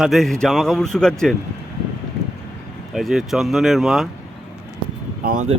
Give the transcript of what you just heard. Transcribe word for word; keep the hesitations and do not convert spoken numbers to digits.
ছাদে জামা কাপড় শুকাচ্ছেন। এই যে চন্দনের মা আমাদের।